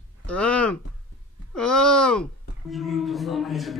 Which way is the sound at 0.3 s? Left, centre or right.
Centre.